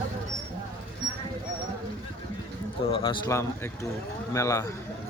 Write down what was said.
তো আসলাম একটু মেলা।